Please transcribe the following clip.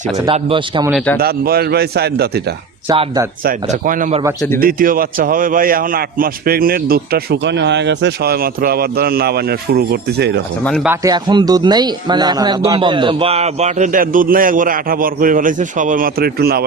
আচ্ছা, দাঁত বয়স কেমন এটা? দাঁত বয়স ভাই 4 দাঁত এটা। 4 দাঁত। 4 দাঁত। আচ্ছা, কয় নম্বর বাচ্চা দিবে? দ্বিতীয় বাচ্চা হবে ভাই, এখন 8 মাস প্রেগনেন্ট, দুধটা শুকানো হয়ে গেছে, সবে মাত্র আবার ধরেন না বানিয়ে শুরু করতেছে এরকম। আচ্ছা, মানে বাটে এখন দুধ নেই, মানে এখন একদম বন্ধ। বাটে দুধ নেই, একবারে আঠা বর করে ফেলেছে, সবাই মাত্র একটু না।